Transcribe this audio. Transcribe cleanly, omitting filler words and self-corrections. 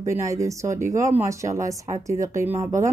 Inaa idin soo dhigo, maasha Allah, asxaabteyda qiimaha badan.